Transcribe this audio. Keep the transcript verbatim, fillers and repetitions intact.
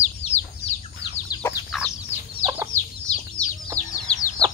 (no speech)